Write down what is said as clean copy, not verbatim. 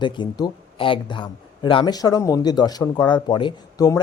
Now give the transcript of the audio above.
কিন্তু এক ধাম। রামেশ্বরম মন্দির দর্শন করার পরে তোমরা।